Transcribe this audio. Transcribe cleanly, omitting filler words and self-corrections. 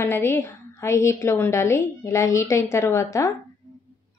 అన్నది హై హీట్లో ఉండాలి. ఇలా హీట్ అయిన తర్వాత.